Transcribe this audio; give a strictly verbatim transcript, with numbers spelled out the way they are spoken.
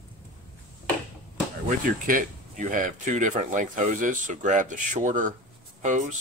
All right, with your kit, you have two different length hoses, so grab the shorter hose.